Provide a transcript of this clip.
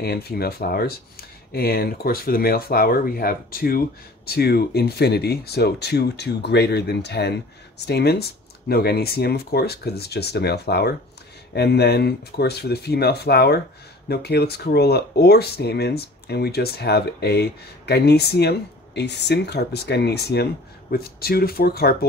And female flowers. And of course for the male flower we have 2 to infinity, so 2 to greater than 10 stamens. No gynoecium, of course, because it's just a male flower. And then, of course, for the female flower, no calyx, corolla, or stamens, and we just have a gynoecium, a syncarpous gynoecium with 2 to 4 carpels.